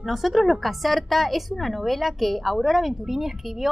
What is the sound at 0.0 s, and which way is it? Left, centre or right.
A child's voice, centre.